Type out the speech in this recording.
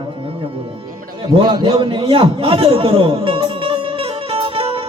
એમને બોલાવો. ભોળા દેવને અહીંયા હાજર કરો.